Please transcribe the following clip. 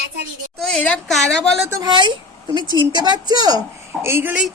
তো এরা কারা বলো তো ভাই, তুমি চিনতে পারছো? এইগুলোই।